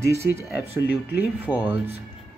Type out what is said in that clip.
This is absolutely false.